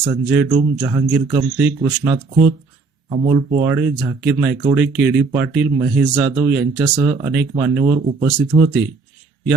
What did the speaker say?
Sanjay doom, Jahangir Kamte, Krishnat Khot, Amol पोवाडे, Zakir Naikwade, KD Patil, Mahesh Jadhav यांच्यासह अनेक मान्यवर उपस्थित होते. या.